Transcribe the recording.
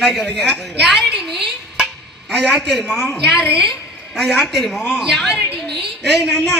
என்ன கேட்டீங்க? யாரடி நீ? நான் யார் தெரியுமா? யாரு? நான் யார் தெரியுமா? யாரடி நீ? ஏய், நான் தான்.